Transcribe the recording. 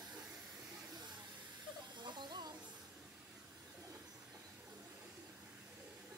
Looking good.